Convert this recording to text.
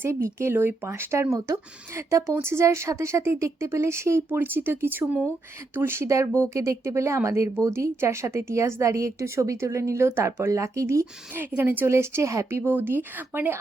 বিকেল ওই 5টার মতো। তা পৌঁছে যাওয়ার সাথে সাথেই দেখতে পেলে সেই পরিচিত কিছু মুখ। তুলসীদার বউকে দেখতে পেলে, আমাদের বৌদি, যার সাথে তিয়াস দাঁড়িয়ে একটু ছবি তুলে নিল। তারপর লাকি দি এখানে চলে এসছে, হ্যাপি বৌদি। মানে।